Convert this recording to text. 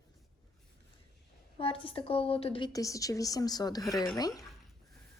Вартість такого лоту 2800 гривень.